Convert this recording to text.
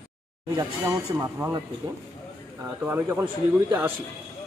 আমি যাচ্ছিলাম হচ্ছে মাথাভাঙ্গার থেকে। তো আমি যখন শিলিগুড়িতে আসি,